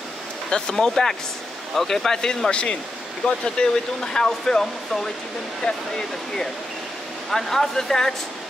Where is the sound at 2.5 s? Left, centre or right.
Left.